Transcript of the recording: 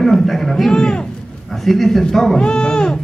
Están en la Biblia. Así dicen todos. Entonces,